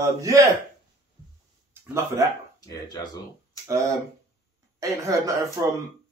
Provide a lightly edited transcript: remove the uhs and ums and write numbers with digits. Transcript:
Yeah. Enough of that. Yeah, Jazzle. Ain't heard nothing from